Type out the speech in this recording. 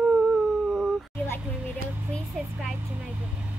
If you like my video, please subscribe to my video.